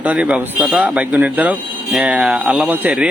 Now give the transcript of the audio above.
Lottery ব্যবস্থাটা ভাগ্য নির্ধারক। আল্লাহ বলছে।